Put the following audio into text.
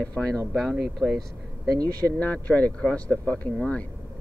Final boundary place, then you should not try to cross the fucking line.